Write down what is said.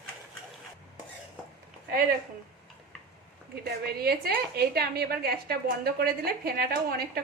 এই দেখুন ঘিটা বেরিয়েছে। এইটা আমি এবার গ্যাসটা বন্ধ করে দিলে ফেনাটাও অনেকটা।